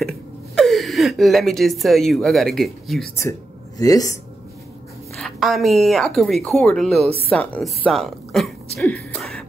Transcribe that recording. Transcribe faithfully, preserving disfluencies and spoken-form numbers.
Let me just tell you, I gotta get used to this. I mean, I could record a little something, something.